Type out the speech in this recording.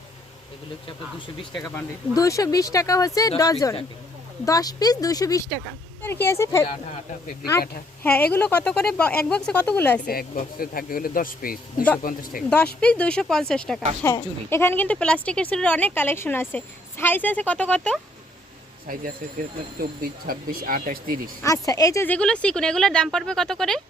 এগুলো হচ্ছে আপনার 220 টাকা বান্ডিল। 220 টাকা হচ্ছে ডজন, 10 পিস 220 টাকা। আর কি আছে? আঠা, আঠা, ফেব্রিক আঠা। হ্যাঁ, এগুলো কত করে? এক বক্সে কতগুলো আছে? এক বক্সে থাকে হলো 10 পিস, 250 টাকা। 10 পিস 250 টাকা। হ্যাঁ, চুড়ি। এখানে কিন্তু প্লাস্টিকের চুড়ির অনেক কালেকশন আছে। সাইজ আছে কত কত? সাইজ আছে আপনার 24, 26, 28, 30। আচ্ছা, এই যে যেগুলো চিকুন, এগুলোর দাম পড়বে কত করে?